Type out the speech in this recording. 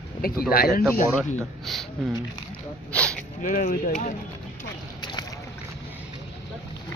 ওটা কি লাইলন দুটো, একটা বড় একটা। হুম। না না, ওইটা।